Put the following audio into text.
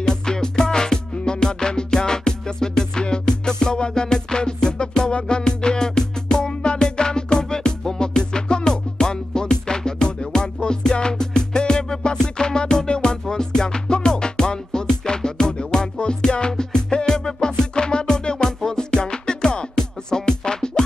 Yes, here, 'cause none of them can test with this here. The flower gone expensive, the flower gone dear. Boom, daddy gone comfy, boom up this here. Come now, 1 foot skank, I do the 1 foot skank. Hey, every posse come I do the 1 foot skank. Come now, 1 foot skank, I do the 1 foot skank. Hey, every posse come I do the 1 foot skank. Because some fat.